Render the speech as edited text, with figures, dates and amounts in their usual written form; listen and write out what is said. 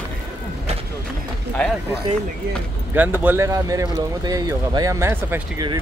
आया सही लगी है। गंद बोलेगा मेरे व्लॉग में तो यही होगा भाई। मैं सोफिस्टिकेटेड।